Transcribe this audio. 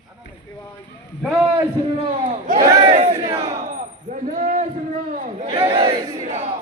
Jai Shri Ram, Jai Shri Ram, Jai Jai Shri Ram, Jai Shri Ram.